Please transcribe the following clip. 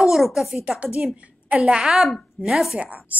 دورك في تقديم ألعاب نافعة.